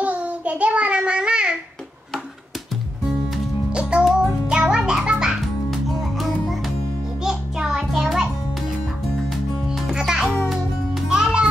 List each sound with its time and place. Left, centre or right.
0.0 s child singing: right
3.7 s music: centre
9.9 s music: centre